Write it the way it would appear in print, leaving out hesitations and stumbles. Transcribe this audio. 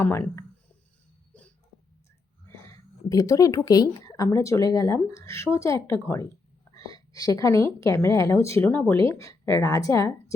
কামান। ভেতরে ঢুকেই আমরা চলে গেলাম সোজা একটা ঘরে। সেখানে ক্যামেরা অ্যালাউ ছিল না বলে রাজা।